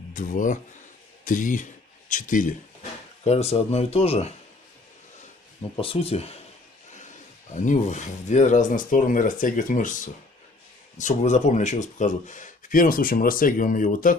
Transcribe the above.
2, 3, 4. Кажется, одно и то же, но по сути они в две разные стороны растягивают мышцу. Чтобы вы запомнили, еще раз покажу. В первом случае мы растягиваем ее вот так.